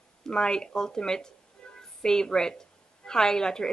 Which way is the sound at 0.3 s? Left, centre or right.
Centre.